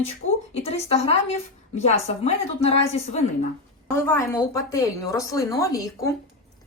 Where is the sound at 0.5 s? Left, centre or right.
Left.